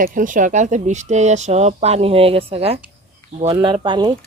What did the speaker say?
এখন সকালতে বৃষ্টি হইয়া সব পানি হয়ে গেছে গা, বন্যার পানি।